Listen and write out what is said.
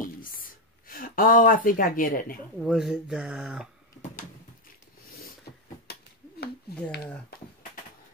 Oh, I think I get it now. Was it the